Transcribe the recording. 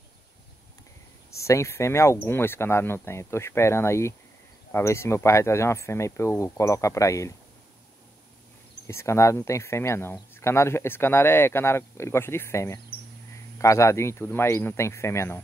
Sem fêmea alguma esse canário não tem. Eu tô esperando aí pra ver se meu pai vai trazer uma fêmea aí pra eu colocar pra ele. Esse canário não tem fêmea não. Esse canário é canário, ele gosta de fêmea. Casadinho e tudo, mas não tem fêmea não.